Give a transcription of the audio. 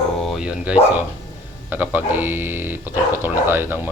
So yun guys, oh, nakapag-putol-putol na tayo ng